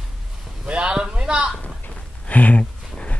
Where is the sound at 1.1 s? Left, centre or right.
Centre.